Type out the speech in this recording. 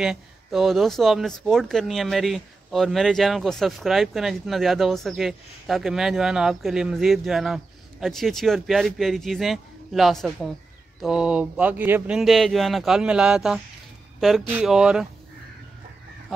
तो दोस्तों आपने सपोर्ट करनी है मेरी और मेरे चैनल को सब्सक्राइब करना है जितना ज़्यादा हो सके, ताकि मैं जो है ना आपके लिए मज़ीद जो है ना अच्छी अच्छी और प्यारी प्यारी चीज़ें ला सकूं। तो बाकी ये परिंदे जो है ना कल मैं लाया था, टर्की और।